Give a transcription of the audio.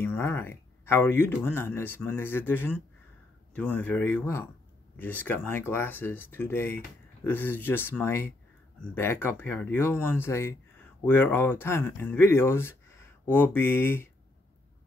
Rai. How are you doing on this Monday's edition? Doing very well. Just got my glasses today. This is just my backup pair. The other ones I wear all the time in videos will be